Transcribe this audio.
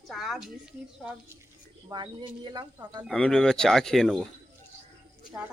চা বিস্কিট সব বানিয়ে নিয়ে এলাম সকাল। আমি একটু এবার চা খেয়ে নেবো। চাটা।